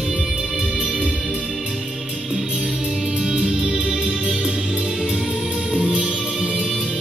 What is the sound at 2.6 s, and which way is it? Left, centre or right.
Music, centre.